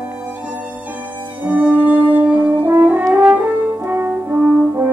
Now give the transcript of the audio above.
(no speech)